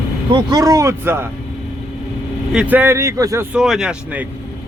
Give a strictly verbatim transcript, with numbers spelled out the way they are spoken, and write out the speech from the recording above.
Кукурудза. І цей рік ось соняшник.